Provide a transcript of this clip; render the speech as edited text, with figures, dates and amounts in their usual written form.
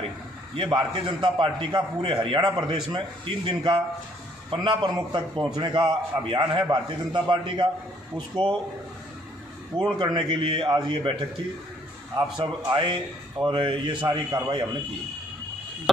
ये भारतीय जनता पार्टी का पूरे हरियाणा प्रदेश में 3 दिन का पन्ना प्रमुख तक पहुंचने का अभियान है भारतीय जनता पार्टी का, उसको पूर्ण करने के लिए आज ये बैठक थी। आप सब आए और ये सारी कार्रवाई हमने की।